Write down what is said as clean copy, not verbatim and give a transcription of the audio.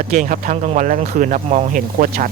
เจนครับทั้งกลางวันและกลางคืนครับมองเห็นโคตรชัด